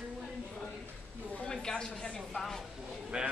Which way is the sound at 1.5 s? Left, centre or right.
Centre.